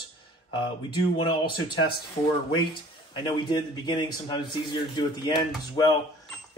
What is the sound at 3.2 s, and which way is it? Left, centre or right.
A man's voice, centre.